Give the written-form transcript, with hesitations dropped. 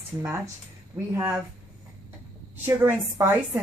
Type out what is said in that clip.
To match. We have Sugar and Spice.